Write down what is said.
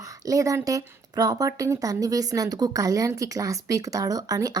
లేదంటే ప్రాపర్టీని తన్నివేసినందుకు కళ్యాణ్కి క్లాస్ పీకుతాడో అని.